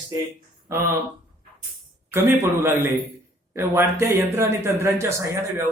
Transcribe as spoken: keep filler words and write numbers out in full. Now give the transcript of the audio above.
ते अं, कमी पडू लागले. वाढत्या यंत्र आणि तंत्रांच्या साह्याने.